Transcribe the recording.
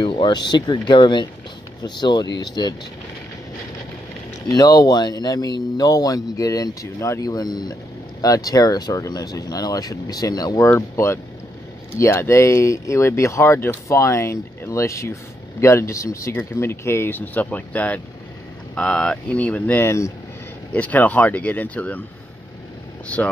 Are secret government facilities that no one, and I mean no one, can get into, not even a terrorist organization. I know I shouldn't be saying that word, but yeah, it would be hard to find unless you've got into some secret communiques and stuff like that. And even then, it's kind of hard to get into them. So.